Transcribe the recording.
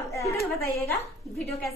Video बताइएगा video कैसा।